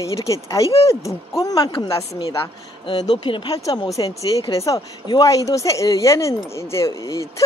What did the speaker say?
이렇게 아이고 눈꽃만큼 났습니다. 높이는 8.5cm. 그래서 요 아이도 얘는 이제.